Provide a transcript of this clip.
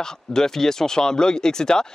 de l'affiliation sur un blog, etc.